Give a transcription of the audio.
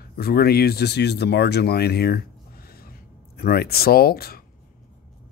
We're going to just use the margin line here and write salt.